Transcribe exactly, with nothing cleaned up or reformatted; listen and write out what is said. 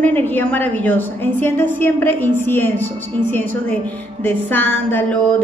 Una energía maravillosa. Enciende siempre inciensos, inciensos de, de sándalo,